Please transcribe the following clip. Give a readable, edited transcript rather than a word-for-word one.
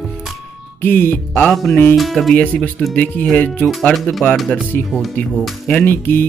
कि आपने कभी ऐसी वस्तु देखी है जो अर्धपारदर्शी होती हो, यानी कि